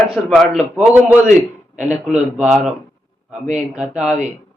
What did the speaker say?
Cancer வார்டில் போகும்போது எனக்குள்ள ஒரு பாரம். ஆமென். கர்த்தாவே.